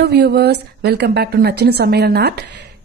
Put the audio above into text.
Viewers, welcome back to Nachina Samayal art.